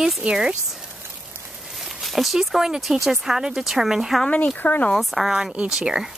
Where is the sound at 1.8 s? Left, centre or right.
Centre.